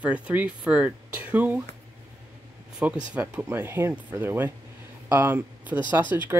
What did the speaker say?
For 3 for 2. Focus if I put my hand further away. For the sausage.